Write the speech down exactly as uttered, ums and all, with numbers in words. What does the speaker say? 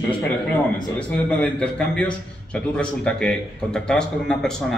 Pero espera, espera un momento. Esto de intercambios, o sea, tú resulta que contactabas con una persona.